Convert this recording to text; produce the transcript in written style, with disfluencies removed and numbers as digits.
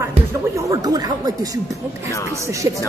There's no way y'all are going out like this, you broke ass piece of shit.